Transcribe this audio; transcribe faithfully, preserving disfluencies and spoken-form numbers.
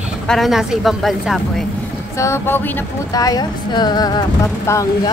Parang nasa ibang bansa po eh. So, pauwi na po tayo sa Pampanga.